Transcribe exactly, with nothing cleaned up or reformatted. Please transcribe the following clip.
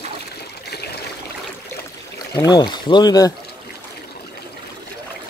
Ano, lovíme.